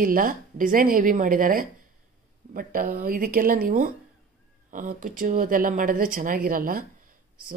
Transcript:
ಇಲ್ಲ, design heavy ಮಾಡಿದ್ದಾರೆ. But ಇದಕ್ಕೆಲ್ಲ ನೀವು ಕುಚ್ಚು ಅದೆಲ್ಲ ಮಾಡಿದ್ರೆ ಚೆನ್ನಾಗಿರಲ್ಲ. ಸೊ.